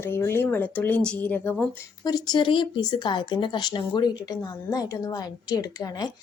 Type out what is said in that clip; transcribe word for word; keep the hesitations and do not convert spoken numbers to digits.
ചെറിയുള്ളിയും വെളുത്തുള്ളിയും ജീരകവും ഒരു ചെറിയ പീസ് കായത്തിന്റെ കഷ്ണം കൂടി ഇട്ടിട്ട് നന്നായിട്ടൊന്ന് വഴറ്റിയെടുക്കുകയാണേ.